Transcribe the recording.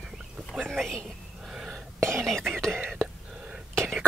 With me. And if you did, can you